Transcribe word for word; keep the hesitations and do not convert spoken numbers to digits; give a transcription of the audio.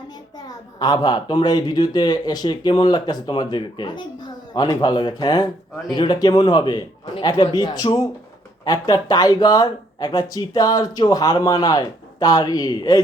আমি একটা আভা। আভা, তোমরা এই ভিডিওতে এসে কেমন লাগতেছে তোমাদেরকে? অনেক ভালো। অনেক ভালো লাগে। হ্যাঁ, ভিডিওটা কেমন হবে? একটা বিচ্ছু, একটা টাইগার, একটা চিতার চেয়েও হার মানায় তার ই এই।